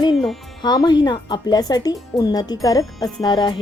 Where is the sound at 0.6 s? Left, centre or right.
Centre.